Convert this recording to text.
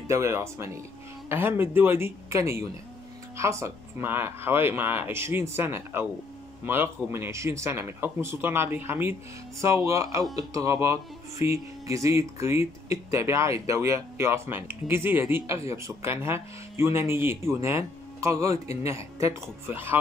الدولة العثمانية. أهم الدول دي كان اليونان. حصل مع 20 سنة أو ما يقرب من 20 سنة من حكم السلطان عبد الحميد ثورة أو اضطرابات في جزيرة كريت التابعة للدولة العثمانية. الجزيرة دي أغلب سكانها يونانيين. اليونان قررت إنها تدخل في حرب.